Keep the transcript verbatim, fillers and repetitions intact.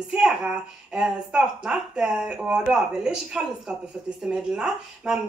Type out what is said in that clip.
Eh, Statnett, og da ville ikke fellesskapet fått disse midlene, men.